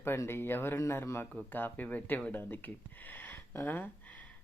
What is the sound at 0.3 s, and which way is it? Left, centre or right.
Speech, left.